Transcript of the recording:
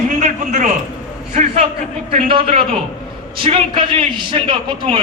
힘들 뿐더러 설사 극복된다 하더라도 지금까지의 희생과 고통을.